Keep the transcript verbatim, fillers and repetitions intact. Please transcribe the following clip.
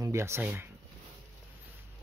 Biasa ya.